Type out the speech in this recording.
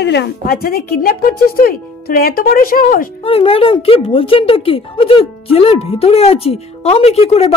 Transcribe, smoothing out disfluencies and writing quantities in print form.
দিলাম। বাচ্চাদের কিডন্যাপ করছিস তুই, তোর এত বড় সাহস! আরে ম্যাডাম কি বলছেনটা কি? আমি তো জেলের ভেতরে আছি, আমি কি করে?